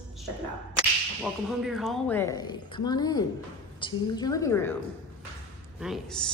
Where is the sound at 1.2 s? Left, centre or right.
Centre.